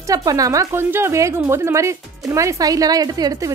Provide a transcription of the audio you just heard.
Disturb பண்ணாமல் கொஞ்சம் வேகும் போது இந்த மாதிரி சைட்லலாம் எடுத்து எடுத்து.